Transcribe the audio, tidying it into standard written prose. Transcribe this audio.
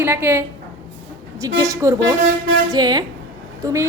মহিলাকে জিজ্ঞেস করব যে তুমি।